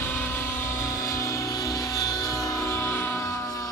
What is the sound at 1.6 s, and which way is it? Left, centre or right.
Music, left.